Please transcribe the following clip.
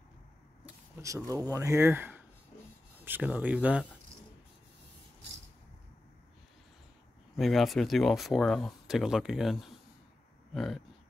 There's a little one here. I'm just gonna leave that. Maybe after I do all four, I'll take a look again. All right.